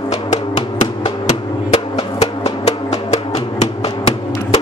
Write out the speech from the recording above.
(no speech)